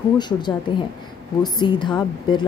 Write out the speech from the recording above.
होश उड़ जाते हैं। वो सीधा बिरला।